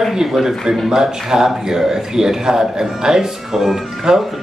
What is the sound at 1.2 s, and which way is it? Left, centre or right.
Speech, centre.